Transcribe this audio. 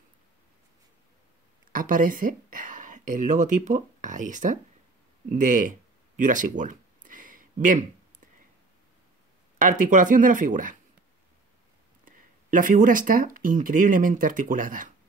Aparece el logotipo, ahí está, de Jurassic World. Bien, articulación de la figura. La figura está increíblemente articulada.